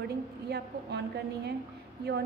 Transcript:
ये आपको ऑन करनी है। ये ऑन।